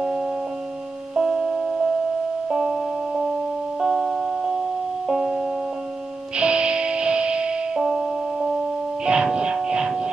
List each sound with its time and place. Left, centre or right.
1.1 s music: centre
6.3 s music: right